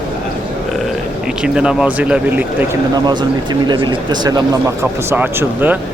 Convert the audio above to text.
İkindi namazıyla birlikte, ikindi namazının bitimiyle birlikte selamlama kapısı açıldı.